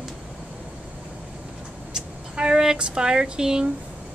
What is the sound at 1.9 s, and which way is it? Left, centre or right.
Speech, centre.